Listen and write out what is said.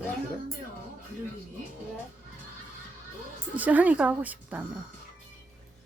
시안이가 하고 싶다며.